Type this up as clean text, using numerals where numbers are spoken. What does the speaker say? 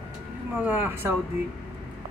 Yung mga Saudi.